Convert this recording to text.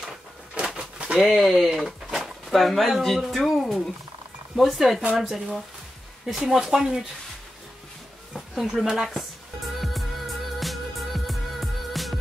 Yeah! Pas mal du tout. Moi aussi ça va être pas mal, vous allez voir. Laissez-moi 3 minutes. Donc je le malaxe.